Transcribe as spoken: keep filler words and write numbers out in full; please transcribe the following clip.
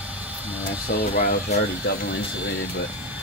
That solar wire's already double insulated, but.